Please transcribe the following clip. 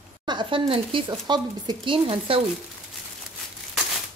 قفلنا الكيس أصحابي بسكين هنسوي.